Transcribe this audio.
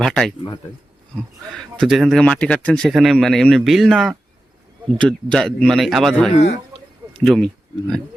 ভাটাই। ভাটাই। তো যেখান থেকে মাটি কাটছেন সেখানে মানে এমনি বিল না মানে আবাদ হয় জমি?